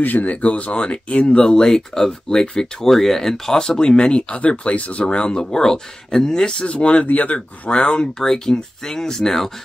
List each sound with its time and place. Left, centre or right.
0.0 s speech: left
1.3 s speech: centre
6.6 s speech: left
8.2 s speech: centre